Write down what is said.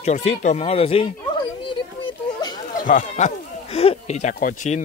Chorcitos, mejor decir. Ay, mire, pues. Y ya cochina.